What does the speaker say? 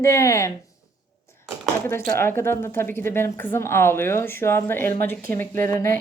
Arkadaşlar arkadan da tabii ki de benim kızım ağlıyor. Şu anda elmacık kemiklerini